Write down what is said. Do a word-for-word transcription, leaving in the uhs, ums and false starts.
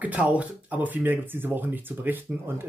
Getaucht, aber viel mehr gibt's diese Woche nicht zu berichten und